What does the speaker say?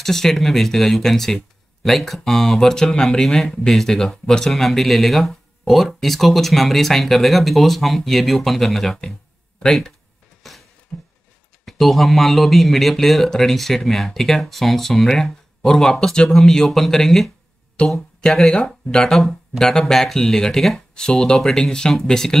State में भेज देगा, you can say like virtual memory में भेज देगा, वर्चुअल मेमोरी ले लेगा और इसको कुछ मेमोरी असाइन कर देगा, because हम ये भी ओपन करना चाहते हैं, राइट। तो हम मान लो अभी media player running state में है, ठीक है, सॉन्ग सुन रहे हैं, और वापस जब हम ये ओपन करेंगे तो क्या करेगा, डाटा बैक ले लेगा, ठीक है। So the operating system basically